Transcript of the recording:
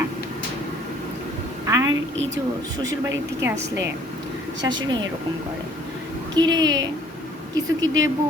আর এই যে শ্বশুরবাড়ি থেকে আসলে শাশুড়ি এরকম করে, কিরে কিছু কি দেবো?